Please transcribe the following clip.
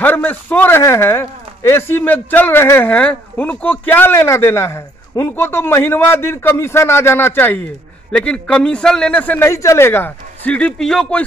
घर में सो रहे हैं, एसी में चल रहे हैं, उनको क्या लेना देना है? उनको तो महीनवा दिन कमीशन आ जाना चाहिए, लेकिन कमीशन लेने से नहीं चलेगा। सीडीपीओ को।